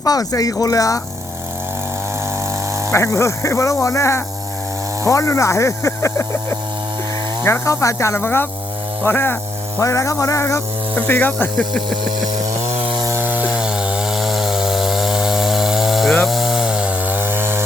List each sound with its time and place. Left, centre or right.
0.0 s speech: left
2.9 s speech: left
7.7 s speech: left
9.8 s speech: left
10.9 s speech: left
11.5 s a sound: centre
13.1 s chainsaw: right
13.5 s chainsaw: centre; by 17.6 s right